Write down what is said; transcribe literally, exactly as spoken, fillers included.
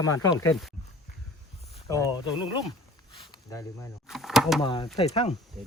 ประมาณช่องเส้น ต่อตรงนุ่งลุ่ม ได้หรือไม่หรอ เอามาใส่ทั้ง